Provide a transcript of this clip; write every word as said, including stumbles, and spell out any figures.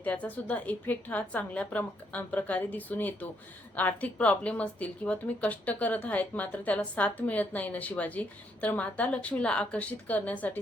त्याचासुद्धा इफेक्ट हा चांगल्या प्रमा प्रकारे दिसून येतो. आर्थिक प्रॉब्लेम असतील किंवा तुम्ही कष्ट करत आहेत मात्र त्याला साथ मिळत नाही नशिबाची, तर माता लक्ष्मीला आकर्षित करण्यासाठी.